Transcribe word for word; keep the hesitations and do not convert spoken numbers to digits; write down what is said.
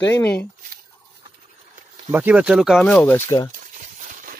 ही नहीं। बाकी बच्चा लोग कहाँ में होगा इसका?